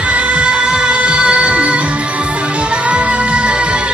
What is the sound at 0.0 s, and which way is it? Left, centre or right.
Music, right.